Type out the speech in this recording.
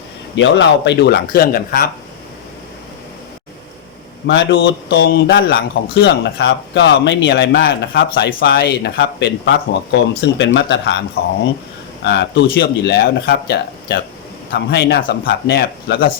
เดี๋ยวเราไปดูหลังเครื่องกันครับ มาดูตรงด้านหลังของเครื่องนะครับ ก็ไม่มีอะไรมากนะครับ สายไฟนะครับเป็นปลั๊กหัวกลม ซึ่งเป็นมาตรฐานของ ตู้เชื่อมอยู่แล้วนะครับ จะทำให้หน้าสัมผัสแนบแล้วก็